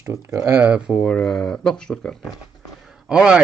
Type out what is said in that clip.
Stuttgart, no, Stuttgart. Yeah. All right.